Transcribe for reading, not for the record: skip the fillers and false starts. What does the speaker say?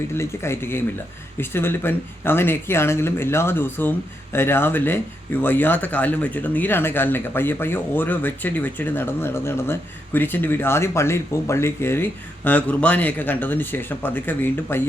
വീട്ടിലേക്ക് കയറ്റുകയുമില്ല. വിശുദ്ധ വല്യപ്പൻ അങ്ങനെയൊക്കെയാണെങ്കിലും എല്ലാ ദിവസവും രാവിലെ വയ്യാത്ത കാലും വെച്ചിട്ട് നീരാണ് കാലിനൊക്കെ പയ്യെ പയ്യെ ഓരോ വെച്ചടി വെച്ചടി നടന്ന് നടന്ന് നടന്ന് കുരിശിന്റെ വീട് ആദ്യം പള്ളിയിൽ പോകും. പള്ളിയിൽ കയറി കുർബാനയൊക്കെ കണ്ടതിന് ശേഷം പതുക്കെ വീണ്ടും പയ്യെ.